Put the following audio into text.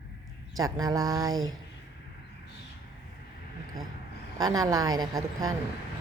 จากนารายณ์ นะคะพระนารายณ์นะคะทุกท่าน